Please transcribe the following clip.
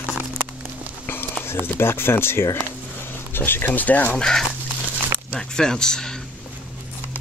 There's the back fence here. So she comes down the back fence.